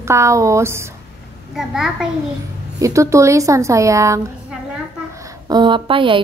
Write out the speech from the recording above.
Kaos. Gak apa-apa ini. Itu tulisan sayang. Tulisan apa? Apa ya?